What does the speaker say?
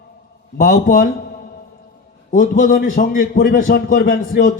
বাউফল। উদ্বোধনী সঙ্গীত পরিবেশন করবেন শ্রী।